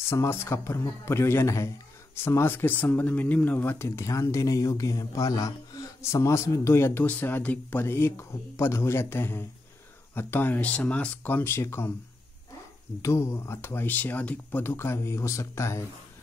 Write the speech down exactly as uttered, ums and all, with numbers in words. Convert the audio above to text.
समास का प्रमुख प्रयोजन है। समास के संबंध में निम्न बातें ध्यान देने योग्य हैं। पहला, समास में दो या दो से अधिक पद एक पद हो जाते हैं, अतः समास कम से कम दो अथवा इससे अधिक पदों का भी हो सकता है।